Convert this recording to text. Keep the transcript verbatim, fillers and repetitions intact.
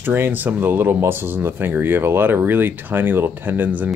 Strain some of the little muscles in the finger. You have a lot of really tiny little tendons and